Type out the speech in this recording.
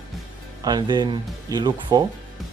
and then you look for